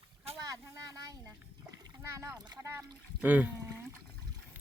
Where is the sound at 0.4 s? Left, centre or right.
Right.